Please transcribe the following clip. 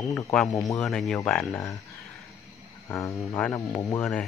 Được qua mùa mưa này, nhiều bạn nói là mùa mưa này.